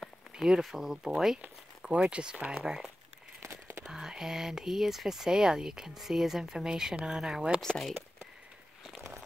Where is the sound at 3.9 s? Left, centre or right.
Centre.